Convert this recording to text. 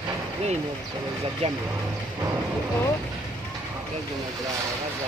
Zeino obusobozi za Jamla. Ate zino za.